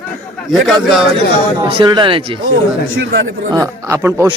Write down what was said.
एकाच गावाचे. शिरडाण्याचे. आपण पाहू.